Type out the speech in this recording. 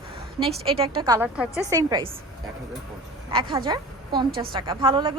Next এটা একটা colour থাকছে, সেম প্রাইস 1050। 1050 টাকা। ভালো লাগলে।